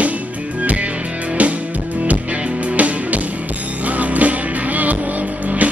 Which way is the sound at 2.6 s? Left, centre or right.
Right.